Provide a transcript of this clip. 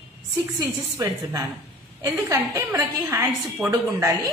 6 inches పెడుతున్నాను. ఎందుకంటే మనకి హ్యాండ్స్ పొడుగు ఉండాలి.